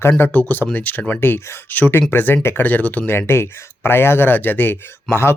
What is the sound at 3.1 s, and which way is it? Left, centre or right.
Speech, left.